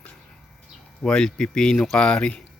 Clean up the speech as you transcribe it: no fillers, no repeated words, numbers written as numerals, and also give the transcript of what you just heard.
Wild pipino curry.